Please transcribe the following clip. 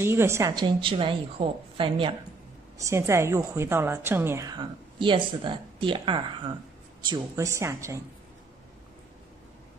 11个下针织完以后翻面，现在又回到了正面行 yes 的第二行，9个下针。